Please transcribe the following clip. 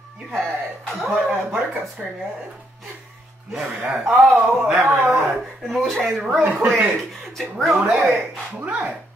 You had Buttercup screaming. Never that. Oh, never that. The mood changed real quick. Real quick. Who that?